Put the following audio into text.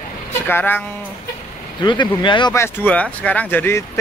Sekarang dulu tim Bumiayu PS2, sekarang jadi